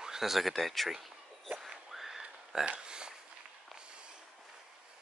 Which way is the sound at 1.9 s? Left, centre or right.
Centre.